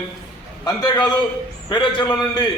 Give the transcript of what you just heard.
అంతేకాదు, పేరేచర్ల నుండి